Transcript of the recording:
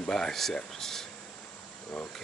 Biceps. Okay.